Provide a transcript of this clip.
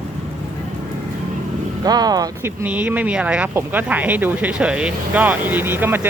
ก็คลิปนี้ไม่มีอะไรครับ ผมก็ถ่ายให้ดูเฉยๆ ก็อยู่ดีๆก็มาเจอ